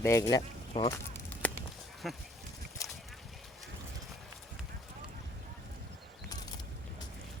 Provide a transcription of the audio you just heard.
แดงอีกแล้วเนาะ